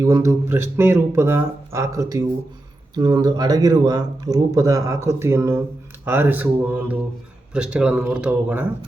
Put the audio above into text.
ಈ ಒಂದು ಪ್ರಶ್ನೆ ರೂಪದ ಆಕೃತಿಯು ಒಂದು ಅಡಗಿರುವ ರೂಪದ ಆಕೃತಿಯನ್ನು ಆರಿಸುವ ಒಂದು ಪ್ರಶ್ನೆಗಳನ್ನು ನೋಡ್ತಾ ಹೋಗೋಣ.